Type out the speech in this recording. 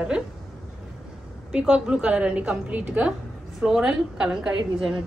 Peacock blue colour అండి, కంప్లీట్గా floral Kalamkari design.